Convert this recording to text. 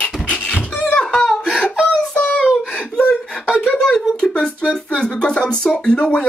No, I'm sorry. Like, I cannot even keep a straight face because I'm so, you know when